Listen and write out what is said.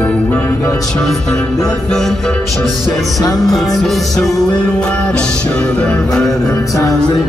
The way that she's been living, she says my mind is so wide. Should have let her time.